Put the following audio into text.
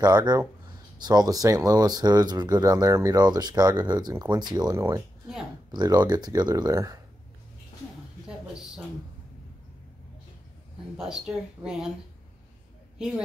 Chicago. So all the St. Louis hoods would go down there and meet all the Chicago hoods in Quincy, Illinois. Yeah. But they'd all get together there. Yeah, that was when Buster ran. He